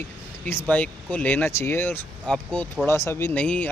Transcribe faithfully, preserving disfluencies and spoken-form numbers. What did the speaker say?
इस बाइक को लेना चाहिए और आपको थोड़ा सा भी नहीं।